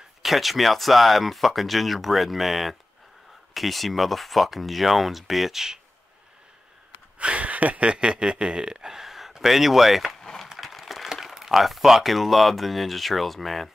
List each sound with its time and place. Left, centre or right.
0.2 s speech: centre
7.2 s speech: right; by 10.1 s centre
10.6 s a sound: centre
11.1 s speech: centre